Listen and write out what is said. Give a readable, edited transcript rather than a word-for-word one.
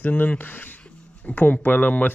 pompalaması.